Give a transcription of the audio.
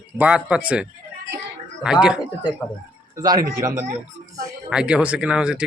বাদ পাচ্ছে। আজ্ঞা। তো চেক করে। জানি নাকি রান্নার নিয়ম। আজ্ঞা হচ্ছে কি না হচ্ছে ঠিক।